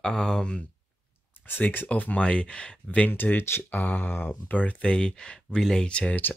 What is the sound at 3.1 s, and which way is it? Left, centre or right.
Speech, left.